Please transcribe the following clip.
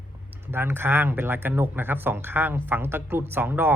ด้านข้างเป็นลายกระหนกนะครับสองข้างฝังตะกรุด2ดอก